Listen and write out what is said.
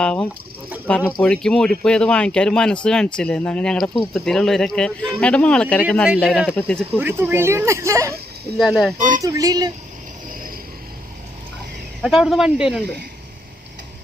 പാവം പറഞ്ഞപ്പോഴേക്കും ഓടിപ്പോയി അത് വാങ്ങിക്കാൻ മനസ്സ് കാണിച്ചില്ലേ. ഞങ്ങളുടെ പൂപ്പത്തിയിലുള്ളവരൊക്കെ, ഞങ്ങളുടെ മാളക്കാരൊക്കെ നല്ലവരുണ്ട്, പ്രത്യേകിച്ച് പൂപ്പത്തിക്കാർ. ഇല്ലല്ലേ? ഒരു തുള്ളിയില്ല. ഏട്ടാ, അവിടുന്ന് വണ്ടി വരുന്നുണ്ട്.